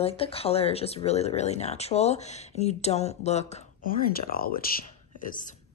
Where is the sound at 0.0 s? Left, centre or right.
Centre.